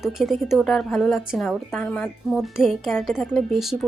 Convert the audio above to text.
তো খেতে খেতে ওটা আর ভালো লাগছে না ওর। তার মধ্যে ক্যারাটে থাকলে বেশি।